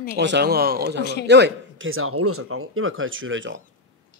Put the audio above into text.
我想啊，我想啊，因為其實好老實講，因為佢係處女座。